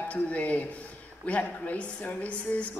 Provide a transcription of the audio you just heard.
We had great services.